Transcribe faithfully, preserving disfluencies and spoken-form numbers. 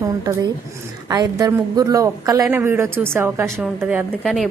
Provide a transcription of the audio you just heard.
ఉంటుంది. ఆ ఇద్దరు ముగ్గురులో ఒక్కళ్ళైనా వీడియో చూసే అవకాశం ఉంటుంది. అందుకని.